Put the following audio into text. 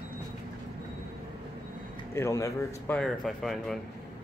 It'll never expire if I find one.